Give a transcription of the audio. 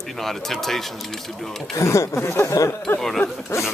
You know how the Temptations used to do it. Or the, you know,